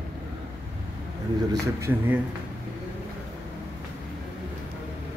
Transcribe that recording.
There is a reception here.